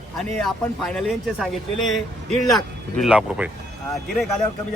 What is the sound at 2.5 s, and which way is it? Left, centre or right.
Speech, centre.